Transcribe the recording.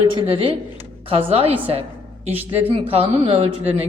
Ölçüleri, kaza ise işlerin kanun ve ölçülerine.